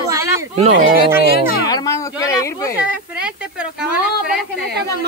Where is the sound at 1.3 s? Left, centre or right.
Left.